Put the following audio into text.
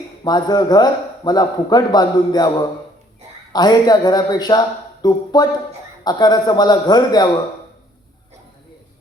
माझं घर मला फुकट बांधून द्यावं, आहे त्या घरापेक्षा दुप्पट आकाराचं मला घर द्यावं.